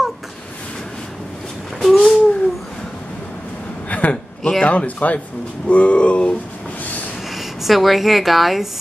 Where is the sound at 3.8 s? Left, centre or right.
Left.